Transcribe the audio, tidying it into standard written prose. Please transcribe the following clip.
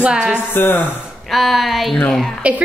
Just, you know. Yeah. If